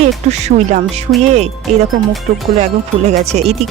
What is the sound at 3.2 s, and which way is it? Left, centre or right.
Speech, right.